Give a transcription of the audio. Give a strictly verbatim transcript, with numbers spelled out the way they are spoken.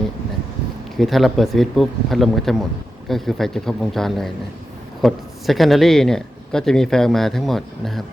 นะคือถ้าเราเปิดสวิตช์ปุ๊บพัดลมก็จะหมุนก็คือไฟจะครบวงจรเลยนะขด secondary เนี่ยก็จะมีไฟออกมาทั้งหมดนะครับ